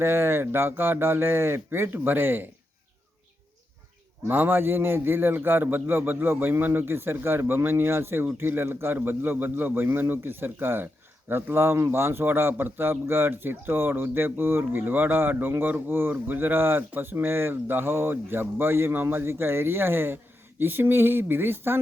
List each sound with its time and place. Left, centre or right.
0.0 s a man's voice: right
4.3 s a man's voice: right